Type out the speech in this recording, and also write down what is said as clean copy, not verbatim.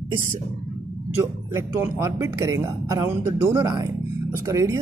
इस जो electron orbit करेगा around the donor ion, उसका रेडियस।